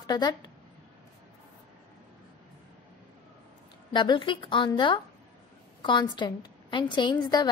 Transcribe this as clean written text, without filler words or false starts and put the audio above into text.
After that, double click on the constant and change the